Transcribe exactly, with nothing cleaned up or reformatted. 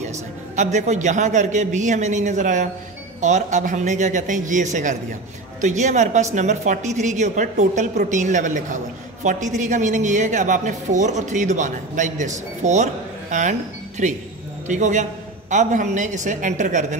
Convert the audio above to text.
S I. अब देखो यहाँ करके भी हमें नहीं नज़र आया और अब हमने क्या कहते हैं ये इसे कर दिया। तो ये हमारे पास नंबर तैंतालीस के ऊपर total protein level लिखा हुआ है। तैंतालीस का मीनिंग ये है कि अब आपने फोर और थ्री दबाना है, like this, four and three, ठीक हो गया। अब हमने इसे एंटर कर देना।